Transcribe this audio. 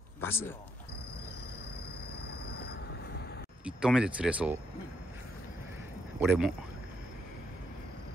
バス。1投目で釣れそう。俺も。